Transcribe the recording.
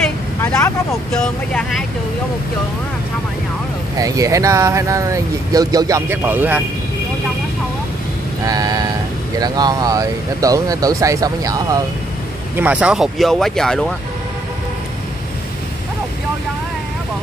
Hồi đó có một trường, bây giờ hai trường vô một trường á, làm sao mà nhỏ được. Hẹn gì thấy nó vô trong chắc bự ha. Vô trong nó sâu lắm. À vậy là ngon rồi. Nó tưởng xây sao mới nhỏ hơn. Nhưng mà sao nó hụt vô quá trời luôn á. Nó hụt vô do nó bự.